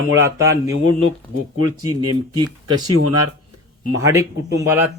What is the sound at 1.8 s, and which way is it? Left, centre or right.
Speech, centre.